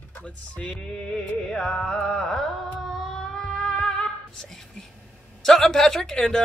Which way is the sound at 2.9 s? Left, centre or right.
Centre.